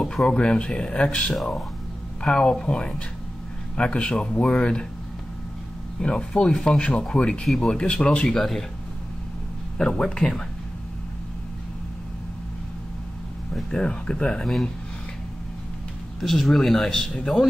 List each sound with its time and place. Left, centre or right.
0.0 s speech: centre
1.3 s speech: centre
5.9 s speech: centre
7.7 s speech: centre
8.3 s speech: centre
9.8 s speech: centre
13.6 s speech: centre
16.2 s speech: centre